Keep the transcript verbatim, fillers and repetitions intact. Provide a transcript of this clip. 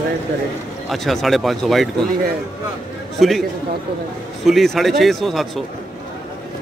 अच्छा, साढ़े पाँच सौ वाइट कौन? सुली सुली साढ़े छः सौ सात सौ।